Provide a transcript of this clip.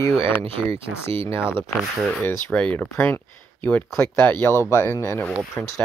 And here you can see now the printer is ready to print. You would click that yellow button and it will print it